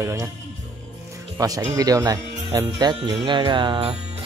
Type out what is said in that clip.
Rồi nha. Và sẵn video này em test những